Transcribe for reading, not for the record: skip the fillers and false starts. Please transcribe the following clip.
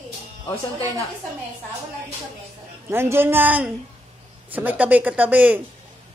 O, saan tayo na? Sa mesa? Wala din sa mesa. Nandiyan yan. Sa may tabi katabi.